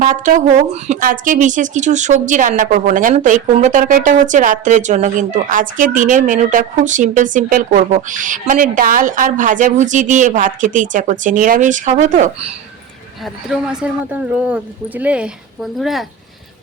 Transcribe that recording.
ভাতটা হোক, আজকে বিশেষ কিছু সবজি রান্না করব না, জানো তো। এই কুমড়ো তরকারিটা হচ্ছে রাত্রের জন্য, কিন্তু আজকে দিনের মেনুটা খুব সিম্পল সিম্পল করব। মানে ডাল আর ভাজা ভুজি দিয়ে ভাত খেতে ইচ্ছা করছে, নিরামিষ খাবো তো। ভাদ্র মাসের মতন রোদ, বুঝলে বন্ধুরা।